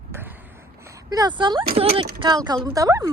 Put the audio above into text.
Biraz sallan sonra kalkalım, tamam mı?